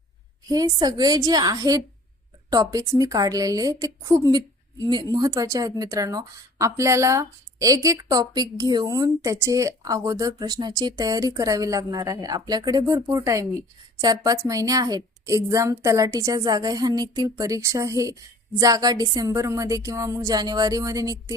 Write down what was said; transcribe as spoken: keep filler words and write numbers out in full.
हे सगळे जे आहेत टॉपिक्स मी काढलेले, ते खूप महत्त्वाचे आहेत मित्रांनो. आपल्याला एक एक टॉपिक घेऊन त्याचे अगोदर प्रश्नाची तयारी करावी लागणार आहे. आपल्याकडे भरपूर टाईम आहे, चार पाच महिने आहेत. एक्झाम तलाठीच्या जागा ह्या निघतील, परीक्षा हे जागा डिसेंबरमध्ये किंवा मग जानेवारीमध्ये निघतील.